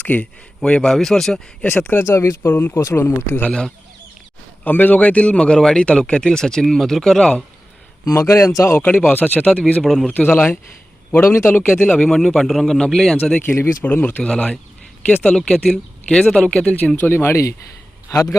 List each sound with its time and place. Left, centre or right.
0.0 s speech: left
0.6 s speech: centre
1.9 s speech: left
2.4 s a man's voice: left
4.6 s speech: left; by 7.4 s centre
8.1 s a man's voice: left
8.8 s speech: left
9.8 s a man's voice: centre
10.1 s a man's voice: left
11.9 s a man's voice: centre
13.4 s speech: left
13.8 s speech: left
17.0 s speech: left